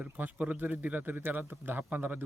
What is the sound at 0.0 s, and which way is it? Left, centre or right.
A man's voice, right.